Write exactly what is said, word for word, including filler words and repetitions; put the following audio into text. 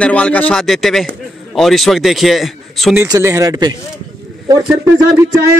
नरवाल का साथ देते हुए और इस वक्त देखिए सुनील चले हैं रेड पे। और सरपंच साहब की चाय।